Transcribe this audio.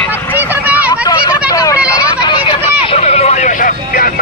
25 रुपए, 25 रुपए कपड़े ले जाओ, 25 रुपए।